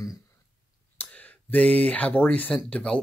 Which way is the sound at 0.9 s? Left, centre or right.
Left.